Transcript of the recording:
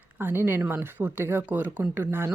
అని నేను మనస్ఫూర్తిగా కోరుకుంటున్నాను.